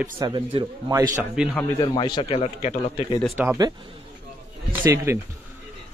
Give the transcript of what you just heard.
570 Maisha বিন হামিদের Maisha catalogue থেকে এই ড্রেসটা হবে, সি গ্রিন।